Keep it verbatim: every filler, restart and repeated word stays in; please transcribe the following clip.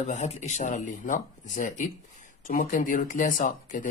دابا هاد الإشارة اللي هنا زائد، ثم كنديرو ثلاثة كذلك.